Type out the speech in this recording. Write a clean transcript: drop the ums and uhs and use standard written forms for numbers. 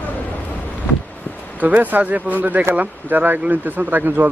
তো বেশ, আজ এ পর্যন্ত দেখালাম। যারা এগুলো নিতে চান তারা কিন্তু।